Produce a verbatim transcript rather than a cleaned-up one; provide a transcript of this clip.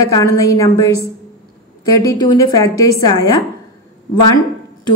കാണുന്ന ഈ numbers thirty ടുവിന്റെ ഫാക്ടേഴ്സായ വൺ.